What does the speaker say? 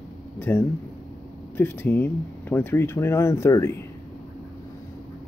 10, 15, 23, 29, and 30.